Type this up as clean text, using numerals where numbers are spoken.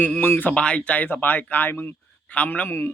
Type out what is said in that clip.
มึงสบายใจสบายกายมึงทำแล้วมึง